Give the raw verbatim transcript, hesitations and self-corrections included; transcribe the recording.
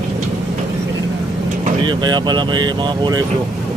Ayun, kaya pala may mga kulay blue.